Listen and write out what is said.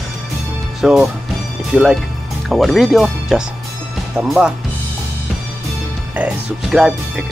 So if you like our video, just thumb up, subscribe.